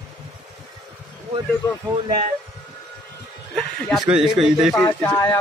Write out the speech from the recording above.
वो देखो फूल है। इसको।